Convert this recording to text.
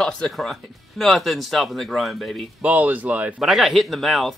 Stops the grind. Nothing stopping the grind, baby. Ball is life. But I got hit in the mouth.